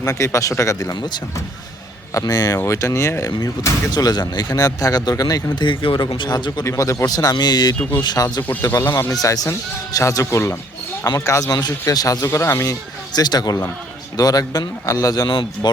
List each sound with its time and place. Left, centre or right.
0.0 s speech: left
0.9 s speech: left
2.1 s speech: left
2.6 s speech: left
3.9 s speech: left
5.5 s speech: left
6.7 s speech: left
7.8 s speech: left
8.0 s speech: left
11.3 s speech: left
12.2 s speech: left
13.1 s speech: left
15.3 s speech: left